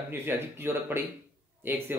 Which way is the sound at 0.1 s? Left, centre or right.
Right.